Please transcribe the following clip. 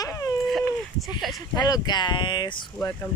Cakap, cakap. Hello guys, welcome.